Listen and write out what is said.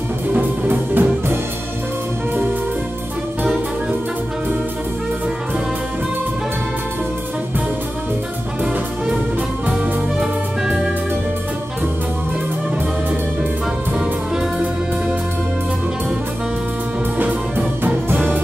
(no speech)